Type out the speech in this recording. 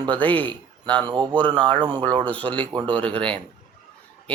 என்பதை நான் ஒவ்வொரு நாளும் உங்களோடு சொல்லி கொண்டு வருகிறேன்.